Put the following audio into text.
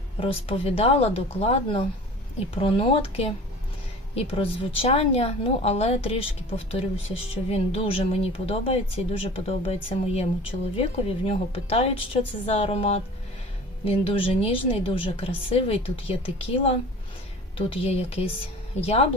Розповідала докладно і про нотки, і про звучання. Ну, але трішки повторюся, що він дуже мені подобається і дуже подобається моєму чоловікові. В нього питають, що це за аромат. Він дуже ніжний, дуже красивий. Тут є текіла, тут є якесь яблуко.